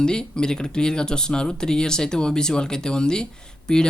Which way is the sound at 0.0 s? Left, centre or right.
Centre.